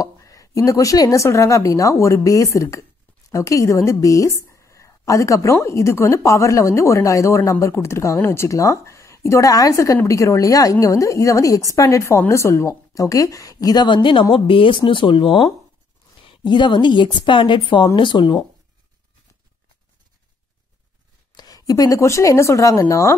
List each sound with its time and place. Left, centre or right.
0.0 s a woman's voice: left
13.8 s a woman's voice: left
16.3 s a woman's voice: left
21.3 s speech: left